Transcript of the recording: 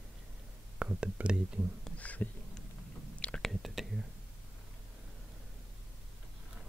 called the Bleeding Sea, located here.